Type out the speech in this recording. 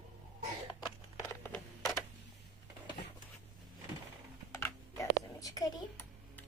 Gözlüğümü çıkarayım.